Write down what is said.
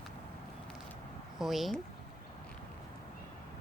오잉?